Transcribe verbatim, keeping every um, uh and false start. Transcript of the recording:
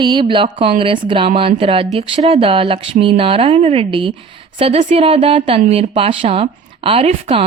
Block Congress ಗ್ರಾಮಾಂತರ ಅಧ್ಯಕ್ಷರಾದ ಲಕ್ಷ್ಮೀನಾರಾಯಣ ರೆಡ್ಡಿ, ಸದಸ್ಯರಾದ ತನ್ವೀರ್ ಪಾಷಾ, ಆರಿಫ್ ಖಾನ್.